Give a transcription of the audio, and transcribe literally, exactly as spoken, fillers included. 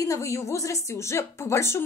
В ее возрасте уже по большому